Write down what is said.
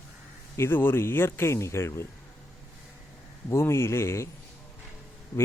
இது ஒரு இயற்கை நிகழ்வு. பூமியிலே.